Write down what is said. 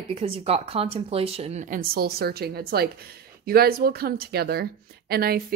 Because you've got contemplation and soul searching. It's like you guys will come together, and I